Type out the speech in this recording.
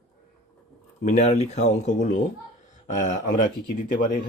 মিনার লেখা অঙ্কগুলো আমরা কি কি দিতে পারি?